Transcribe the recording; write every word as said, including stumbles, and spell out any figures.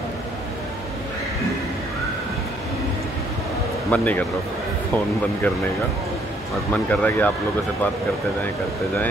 मन नहीं कर रहा फ़ोन बंद करने का, बस मन कर रहा है कि आप लोगों से बात करते जाएं करते जाएं।